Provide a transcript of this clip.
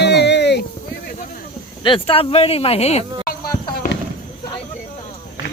Dude, stop burning my hand.